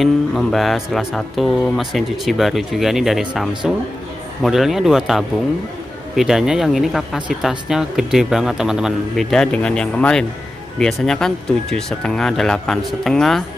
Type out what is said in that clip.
Membahas salah satu mesin cuci baru juga nih dari Samsung. Modelnya dua tabung. Bedanya yang ini kapasitasnya gede banget teman-teman. Beda dengan yang kemarin. Biasanya kan 7,5, 8,5.